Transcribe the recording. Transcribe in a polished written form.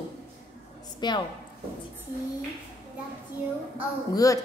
Spell. T W O. Good.